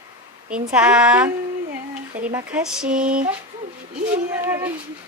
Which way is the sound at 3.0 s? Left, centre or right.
Right.